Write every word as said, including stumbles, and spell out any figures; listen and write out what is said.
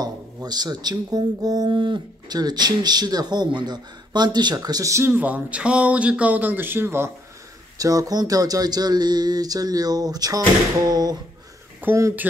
我是金公公，这里清晰的后门的半地下可是新房，超级高档的新房。这空调在这里，这里有窗口，空调。